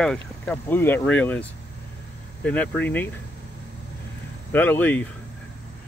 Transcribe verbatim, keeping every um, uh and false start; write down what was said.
Look how blue that rail is. Isn't that pretty neat? That'll leave.